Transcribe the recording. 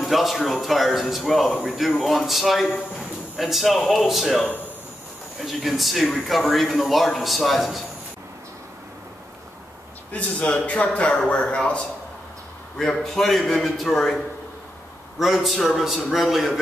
Industrial tires as well that we do on site and sell wholesale. As you can see, we cover even the largest sizes. This is a truck tire warehouse. We have plenty of inventory, road service, and readily available.